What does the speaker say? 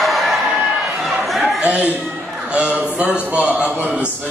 Hey, first of all, I wanted to say.